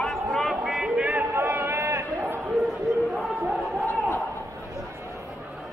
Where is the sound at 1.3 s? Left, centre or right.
Right.